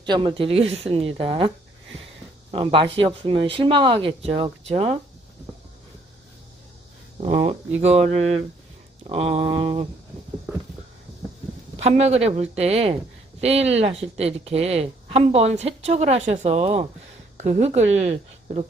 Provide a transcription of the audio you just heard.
점을 드리겠습니다. 맛이 없으면 실망하겠죠. 그쵸? 이거를 판매를 해 볼 때 세일 하실 때 이렇게 한번 세척을 하셔서 그 흙을 이렇게.